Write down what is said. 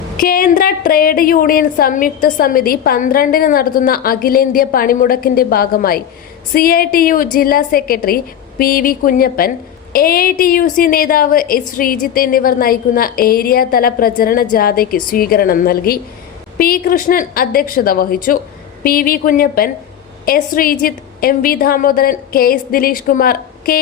കേന്ദ്ര trade union സംയുക്ത സമിതി 12-ന് നടത്തുന്ന അഖിലേന്ത്യാ പണിമുടക്കിന്റെ ഭാഗമായി സിഐടിയു ജില്ലാ secretary PV. Kunjappan, AITUC നേതാവ് എസ് ശ്രീജിത്ത് എന്നിവർ നയിക്കുന്ന ഏരിയ തല പ്രചരണ ജാഥയ്ക്ക് സ്വീകരണം നൽകി. പി കൃഷ്ണൻ അധ്യക്ഷത വഹിച്ചു. PV. Kunjappan, S Sreejith, MV. Damodaran, K S. Dileesh Kumar, K.